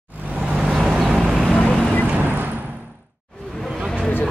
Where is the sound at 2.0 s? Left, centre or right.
Right.